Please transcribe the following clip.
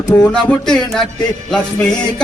Puna పుట్టినట్టి Lakshmi.